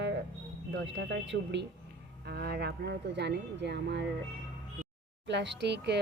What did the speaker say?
10 টাকার চুবড়ি। আর আপনারা তো জানেন যে আমার প্লাস্টিক।